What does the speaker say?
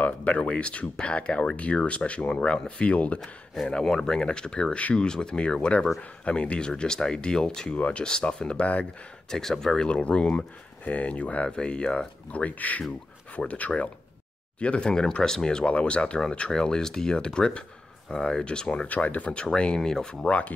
Better ways to pack our gear, especially when we're out in the field and I want to bring an extra pair of shoes with me or whatever. I mean, these are just ideal to just stuff in the bag. Takes up very little room, and you have a great shoe for the trail. The other thing that impressed me as while I was out there on the trail is the grip. I just wanted to try different terrain, you know, from rocky